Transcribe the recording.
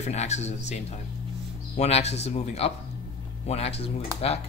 Different axes at the same time. One axis is moving up, one axis is moving back.